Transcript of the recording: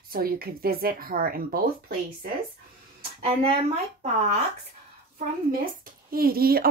So you could visit her in both places. And then my box from Miss Katie.